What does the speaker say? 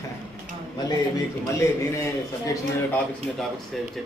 మళ్ళీ మీకు మళ్ళీ నేనే సబ్జెక్ట్స్ మీద టాపిక్స్ మీద టాపిక్స్.